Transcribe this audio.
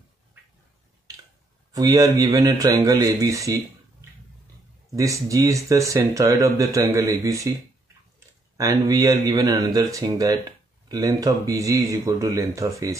We are given a triangle ABC. This G is the centroid of the triangle ABC, and we are given another thing that length of BG is equal to length of AC.